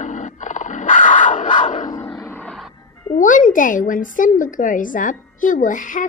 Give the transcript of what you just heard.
One day when Simba grows up, he will have